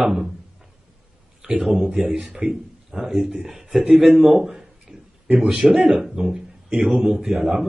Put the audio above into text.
Est remonté à l'esprit, hein, et cet événement émotionnel, donc, est remonté à l'âme.